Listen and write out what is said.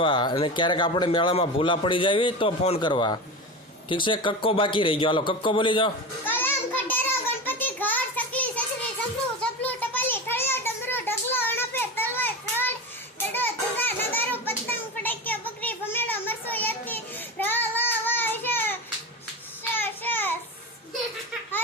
અને ક્યારેક આપણે મેળામાં ભૂલા પડી જાવી તો ફોન કરવા. ઠીક છે, કક્કો બાકી રહી ગયો. હાલો, કક્કો બોલી જાઓ. કલમ, ખટેરો, ગણપતિ, ઘર, સકલી, સસરી, સસલું, સપલું, ટપાલી, ઠળિયો, ડમરું, ઢગલો, અણફેર, તલવાર, થડ, દડો, ધજા, નગારો, પતંગ, ફટાકિયો, બકરી, ભમેડો, મરસો, યતી, ર, લ, વ, શ, શ, શ.